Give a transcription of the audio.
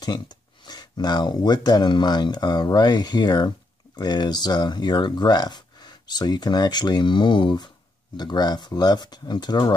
Now, with that in mind, right here is your graph. So you can actually move the graph left and to the right.